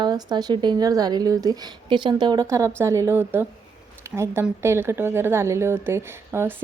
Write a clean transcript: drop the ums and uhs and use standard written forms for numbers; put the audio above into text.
अवस्था अशी डेंजर झालेली होती. किचन तेवढं खराब झालेलं होतं, एकदम तेलकट वगैरे झालेले होते.